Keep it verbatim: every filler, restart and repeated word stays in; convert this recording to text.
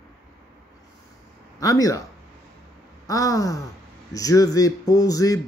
Amira. Ah, je vais poser.